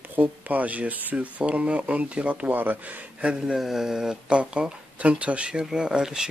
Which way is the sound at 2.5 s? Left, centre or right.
Right.